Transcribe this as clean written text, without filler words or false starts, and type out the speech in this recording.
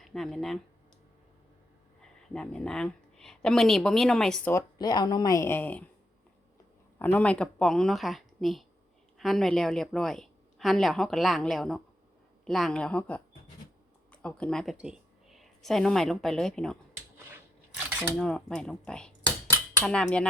น้ำยานาง น้ำยานาง แต่มื้อนี้บ่มีหน่อไม้สดเลยเอาหน่อไม้กระป๋องเนาะค่ะ นี่ หั่นไว้แล้วเรียบร้อย หั่นแล้วเฮาก็ล้างแล้วเนาะ ล้างแล้วเฮาก็เอาขึ้นมาแบบนี้ ใส่หน่อไม้ลงไปเลยพี่น้อง ใส่หน่อไม้ลงไป ถ้าน้ำยานาง